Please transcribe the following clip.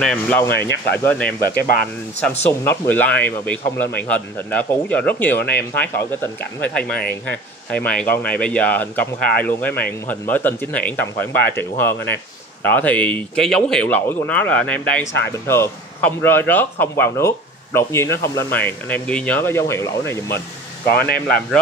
Anh em lâu ngày nhắc lại với anh em về cái ban Samsung Note 10 Lite mà bị không lên màn hình thì đã cứu cho rất nhiều anh em thoát khỏi cái tình cảnh phải thay màn ha. Thay màn con này bây giờ hình công khai luôn, cái màn hình mới tinh chính hãng tầm khoảng 3 triệu hơn anh em. Đó thì cái dấu hiệu lỗi của nó là anh em đang xài bình thường, không rơi rớt, không vào nước, đột nhiên nó không lên màn, anh em ghi nhớ cái dấu hiệu lỗi này giùm mình. Còn anh em làm rớt.